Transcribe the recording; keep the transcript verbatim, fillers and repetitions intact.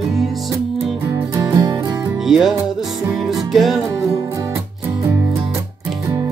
You're the sweetest girl I know.